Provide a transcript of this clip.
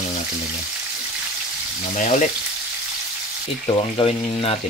Ano natin ganyan. Mamaya ulit. Ito, ang gawin natin.